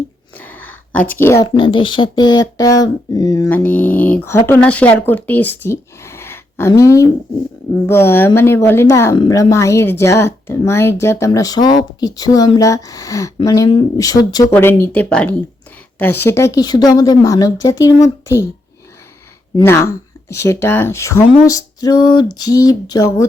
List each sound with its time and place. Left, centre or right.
0.3 s a sound: centre
1.1 s speech: centre
1.5 s speech: left
19.5 s speech: centre